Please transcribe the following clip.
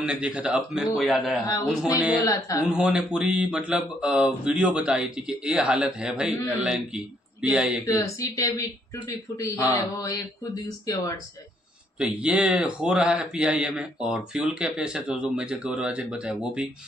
हमने देखा था, अब मेरे को याद आया। हाँ, उन्होंने पूरी मतलब वीडियो बताई थी कि ये हालत है भाई एयरलाइन की, PIA की। तो सीटें भी टूटी फूटी है, वो ये खुद उसके वर्ड्स है। तो ये हो रहा है PIA में। और फ्यूल के पैसे तो जो मेजर गौरव राजन बताया वो भी।